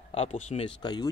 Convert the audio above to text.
आप उसमें इसका यूज।